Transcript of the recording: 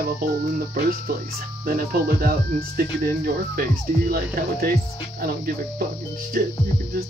A hole in the first place. Then I pull it out and stick it in your face. Do you like how it tastes? I don't give a fucking shit. You can just